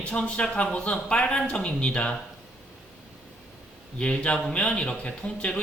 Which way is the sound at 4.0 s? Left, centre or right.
Left.